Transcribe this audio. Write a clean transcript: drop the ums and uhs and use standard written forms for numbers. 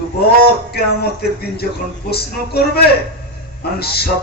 যুবক কিয়ামতের দিন যখন প্রশ্ন করবে।